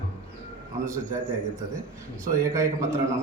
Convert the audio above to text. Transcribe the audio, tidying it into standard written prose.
ಅನುಸೂಚಿತ ಜಾತಿ ಆಗಿರ್ತದೆ. ಸೊ ಏಕೈಕ ಪತ್ರ.